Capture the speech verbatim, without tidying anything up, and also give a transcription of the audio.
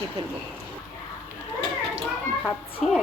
ফেলবো। ভাজছি।